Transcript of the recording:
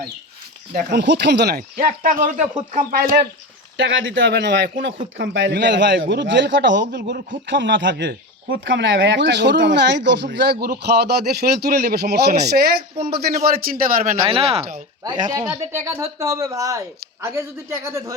দেখা। কোন খুদ খাম তো নাই। একটা গরুতে খুদখাম পাইলে টাকা দিতে হবে না ভাই, কোনো খুদখাম পাইলে টাকা দিতে হবে মিনাজ ভাই, গরু না। জেল খাটা হোক, যদি গরুর খুদ খাম না থাকে, খুদখাম নাই ভাই, একটা গরুতে গরুর শরীর নাই, আমার খুদখাম দর্শক যায় গরু খাওয়া দাওয়া দিয়ে শরীর তুলে নেবে, সমস্যা নাই। অবশ্যই 15 দিন পরে চিনতে পারবে না গরু তাই না? একটাও। এখন ভাই, টাকাতে টাকা ধরতে হবে ভাই, আগে যদি টাকাতে ধরে।